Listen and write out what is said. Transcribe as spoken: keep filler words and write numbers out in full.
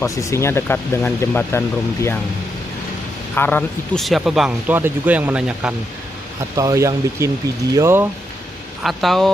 Posisinya dekat dengan jembatan Rumpiang. Aran itu siapa, Bang? Tuh ada juga yang menanyakan, atau yang bikin video, atau.